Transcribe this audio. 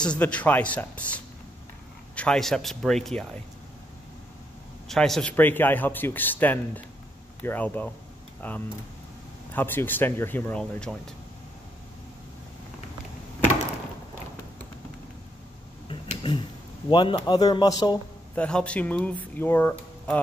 This is the triceps, triceps brachii. Triceps brachii helps you extend your elbow, helps you extend your humeroulnar joint. One other muscle that helps you move your